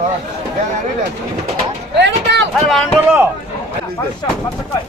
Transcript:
আরে বান্ডলো।